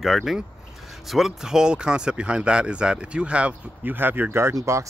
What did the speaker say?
Gardening. So what the whole concept behind that is that if you have your garden box.